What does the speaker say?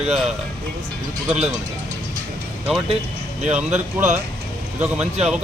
ఇది కుదరలేదు మనకి. కాబట్టి మీ అందరికి కూడా ఇది ఒక మంచి అవకాశం.